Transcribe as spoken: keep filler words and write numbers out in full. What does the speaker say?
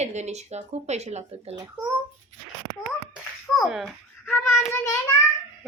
गणेशिका, खूप पैसे लागतात त्याला. खूप खूप खूप. हा. हा माणूस आहे ना.